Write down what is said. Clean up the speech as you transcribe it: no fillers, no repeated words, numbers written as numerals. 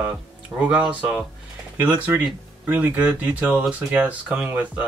Rugal. So he looks really, really good detail. Looks like he has coming with